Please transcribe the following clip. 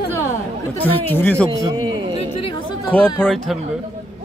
둘이서 무슨 둘이 갔었잖아요. Cooperate 하는 거예요?